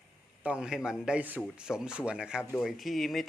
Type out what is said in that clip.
ต้องให้มันได้สูตรสมส่วนนะครับ โดยที่ไม่